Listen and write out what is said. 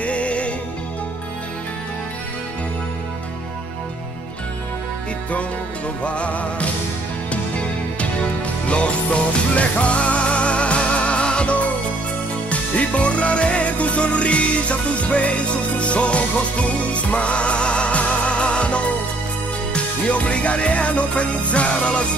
Y todo va. Los dos lejanos. Y borraré tu sonrisa, tus besos, tus ojos, tus manos. Me obligaré a no pensar a las